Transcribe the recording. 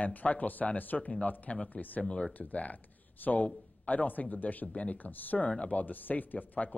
And triclosan is certainly not chemically similar to that. So I don't think that there should be any concern about the safety of triclosan.